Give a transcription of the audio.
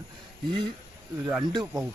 ഈ രണ്ട് വകുപ്പ്.